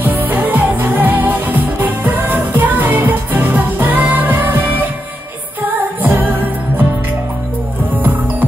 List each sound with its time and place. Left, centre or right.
0.0 s music: right
8.0 s music: right